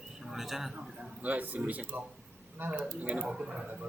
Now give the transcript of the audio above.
Simulation. Enggak, simulation. Enggak.